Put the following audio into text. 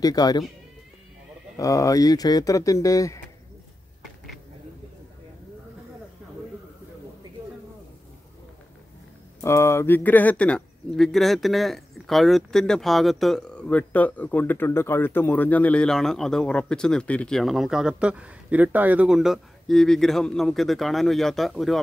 കാരും ഈ ക്ഷേത്രത്തിന്റെ വിഗ്രഹത്തിന് കഴുത്തിന്റെ ഭാഗത്ത് വെട്ട് കൊണ്ടിട്ടുണ്ട്. കഴുത്ത് മുറിഞ്ഞ നിലയിലാണ് അത് ഉറപ്പിച്ച് നിർത്തിയിരിക്കുകയാണ്. നമുക്കകത്ത് ഇരുട്ടായതുകൊണ്ട് ഈ വിഗ്രഹം നമുക്കിത് കാണാൻ വയ്യാത്ത ഒരു.